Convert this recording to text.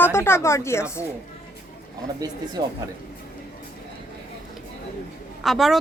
কতটা গর্জিয়াস। আমরা বেচতেছি অফারে। আবারও।